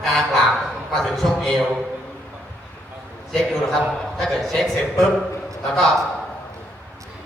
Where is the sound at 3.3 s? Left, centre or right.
Centre.